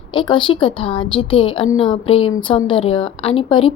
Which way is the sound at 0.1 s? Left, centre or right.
Left.